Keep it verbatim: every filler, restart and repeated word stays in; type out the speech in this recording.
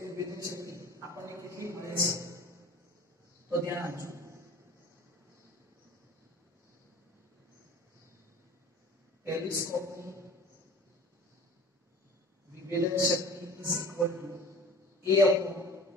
વિભેદન શક્તિ આપણને કેટલી મળે છે? તો ધ્યાન આપજો, ટેલિસ્કોપની વિભેદન શક્તિ is equal to A upon.